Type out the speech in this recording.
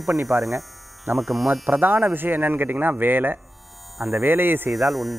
பண்ணி பாருங்கள். நமக்கு பிரதான விஷயம் என்னன்னு கேட்டிங்கன்னா வேலை. அந்த வேலையை செய்தால் உண்டு.